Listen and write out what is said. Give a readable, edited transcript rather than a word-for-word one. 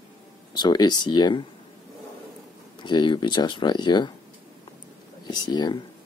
So 8 cm. Okay, you'll be just right here, 8 cm.